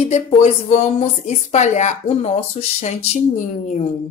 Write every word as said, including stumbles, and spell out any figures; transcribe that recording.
E depois vamos espalhar o nosso chantininho.